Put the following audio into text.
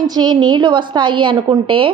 నుంచి నీళ్లు వస్తాయి అనుకుంటే.